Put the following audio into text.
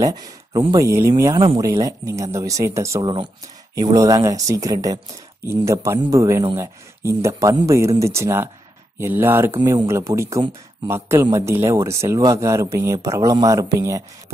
ரொம்ப எளிமையான முறையில் நீங்கள் அந்த விஷயத்த சொல்லணும். இவ்வளோதாங்க சீக்ரெட்டு. இந்த பண்பு வேணுங்க. இந்த பண்பு இருந்துச்சுன்னா எல்லாருக்குமே உங்களை பிடிக்கும். மக்கள் மத்தியில் ஒரு செல்வாக்காக இருப்பீங்க, பிரபலமாக இருப்பீங்க.